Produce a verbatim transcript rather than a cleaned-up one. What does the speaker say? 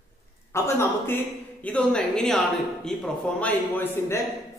അപ്പൊ നമുക്ക് ഇതൊന്ന് എങ്ങനെയാണ് ഈ പ്രൊഫോമ ഇൻവോയ്സിന്റെ